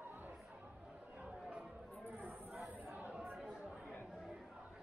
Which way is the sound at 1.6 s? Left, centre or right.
Centre.